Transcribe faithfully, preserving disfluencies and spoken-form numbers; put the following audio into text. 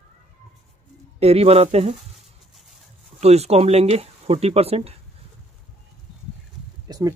एरी बनाते हैं। तो इसको हम लेंगे फोर्टी परसेंट, इसमें।